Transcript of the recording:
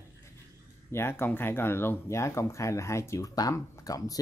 Giá công khai con này luôn, giá công khai là 2,8 triệu cộng ship.